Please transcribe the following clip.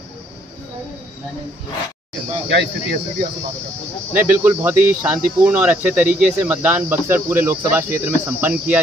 क्या स्थिति है सर? नहीं, बिल्कुल बहुत ही शांतिपूर्ण और अच्छे तरीके से मतदान बक्सर पूरे लोकसभा क्षेत्र में संपन्न किया।